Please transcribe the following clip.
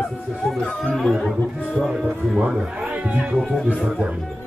Association donc Histoire et Patrimoine du canton de Saint-Hermine.